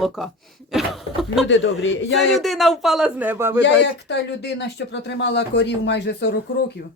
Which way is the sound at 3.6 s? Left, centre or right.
Left.